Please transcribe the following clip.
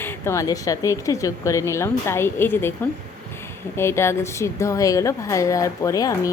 তোমাদের সাথে একটু যোগ করে নিলাম। তাই এই যে দেখুন, এটা সিদ্ধ হয়ে গেলো। ভাজার পরে আমি।